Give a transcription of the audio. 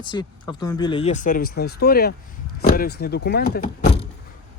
Автомобіля є сервісна історія, сервісні документи.